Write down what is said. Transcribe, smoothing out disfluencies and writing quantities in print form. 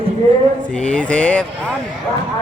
40